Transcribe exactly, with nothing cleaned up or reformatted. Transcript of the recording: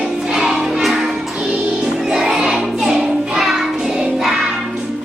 I w prezencie kwiaty dam.